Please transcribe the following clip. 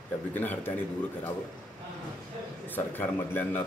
त्या विघ्नहर्त्याने दूर करावं. सरकारमधल्यांना.